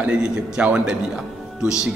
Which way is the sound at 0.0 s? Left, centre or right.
Centre.